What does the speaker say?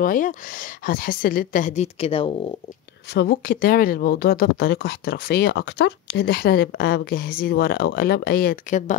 شوية هتحس ان انت هديت كده. فممكن نعمل الموضوع ده بطريقة احترافية أكتر، ان إحنا نبقى مجهزين ورقة وقلم ايا كان بقى.